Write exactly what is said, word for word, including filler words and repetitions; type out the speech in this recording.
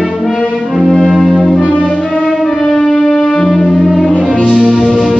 (no speech)